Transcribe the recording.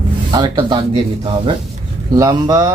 আরেকটা দাগ দিয়ে নিতে হবে। লম্বা।